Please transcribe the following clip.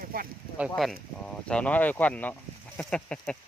อ้อยควันอ๋อสาวน้อยอ้อยควันเนาะ